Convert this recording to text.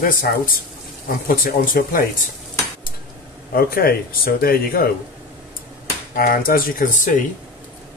This out and put it onto a plate. Okay, so there you go. And as you can see,